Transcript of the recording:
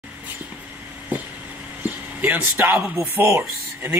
The unstoppable force and the